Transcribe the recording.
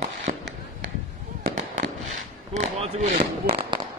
Ko baci gore.